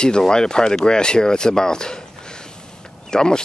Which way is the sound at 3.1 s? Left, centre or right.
Left.